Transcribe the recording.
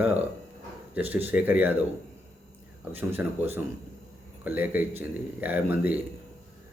Justice Shekhar Yadav అభిశంసన కోసం ఒక లేఖ ఇచ్చింది. 50 మంది.